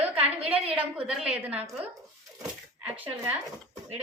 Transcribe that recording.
కానీ వీడియో తీయడం కుదరలేదు నాకు యాక్చువల్గా. వీడియో.